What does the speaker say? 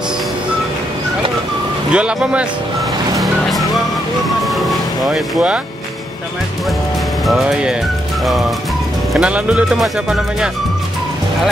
Jual apa, Mas? Es buah sama kuwut, Mas. Oh, es buah? Sama es buah. Oh iya. Oh. Kenalan dulu tuh, Mas, siapa namanya?